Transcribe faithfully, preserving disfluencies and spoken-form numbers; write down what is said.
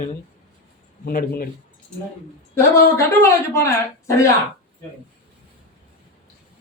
முன்னாடி முன்னாடி. ஏப்பா, கட்டுமலைக்கு போனேன், சரியா?